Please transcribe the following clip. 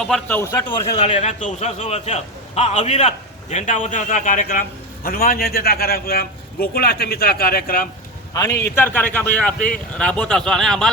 बरोबर 64 वर्ष झाले ना, 64 वर्ष हा अविरत झेंडावंदनाचा कार्यक्रम, हनुमान जयंतीचा कार्यक्रम, गोकुळाष्टमीचा कार्यक्रम आणि इतर कार्यक्रम हे आपली राबवत असतो आणि आम्हाला.